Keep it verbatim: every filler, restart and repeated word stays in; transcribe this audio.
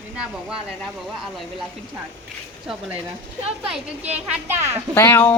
นีน่าบอกว่าอะไรนะ บอกว่าอร่อยเวลาขึ้นฉากชอบอะไรนะ ชอบใส่กางเกงฮัดดา แต้ว